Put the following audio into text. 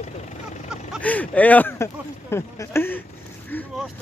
Ei oo.